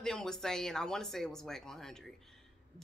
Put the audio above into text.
Them was saying, I want to say it was Wack 100.